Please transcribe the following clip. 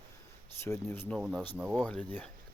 Сьогодні знову у нас на огляді.